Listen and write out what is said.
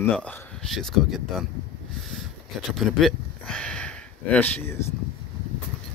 No, shit's gotta get done. Catch up in a bit. There she is.